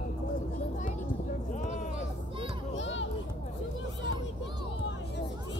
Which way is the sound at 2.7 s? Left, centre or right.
Left.